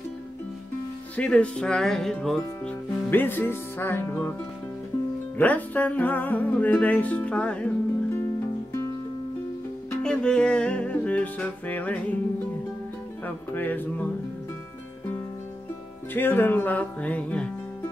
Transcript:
See the sidewalk, busy sidewalk, dressed in holiday style. In the air there's a feeling of Christmas. Children laughing.